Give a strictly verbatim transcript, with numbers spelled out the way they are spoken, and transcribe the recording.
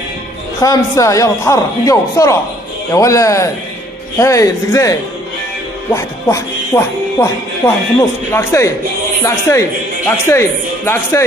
خمسة. يلا اتحرك من جوه بسرعة يا ولد. هاي زجزاج. واحدة واحدة واحدة واحدة واحدة في النص، العكسية العكسية العكسية العكسية.